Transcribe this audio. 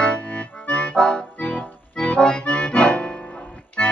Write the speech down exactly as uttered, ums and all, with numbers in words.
(no speech)